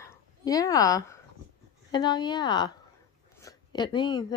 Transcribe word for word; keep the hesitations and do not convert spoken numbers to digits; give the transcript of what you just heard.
Yeah. And oh yeah. It means.